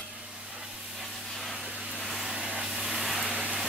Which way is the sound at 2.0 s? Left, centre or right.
Centre.